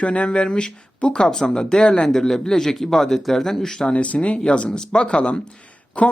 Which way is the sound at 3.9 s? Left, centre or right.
Left.